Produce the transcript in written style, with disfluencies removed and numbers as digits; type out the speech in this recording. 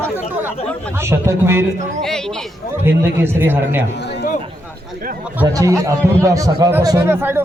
शतकवीर हिंद केसरी हरण्या, ज्याची आतुरता सकाळपासून.